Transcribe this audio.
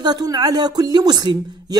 على كل مسلم.